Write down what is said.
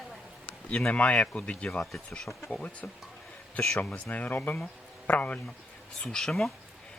І немає куди дівати цю шовковицю. То що ми з нею робимо? Правильно, сушимо.